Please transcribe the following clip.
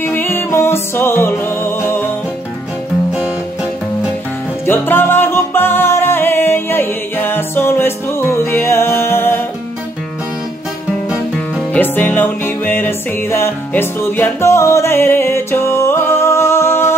Vivimos solo. Yo trabajo para ella y ella solo estudia. Está en la universidad estudiando Derecho.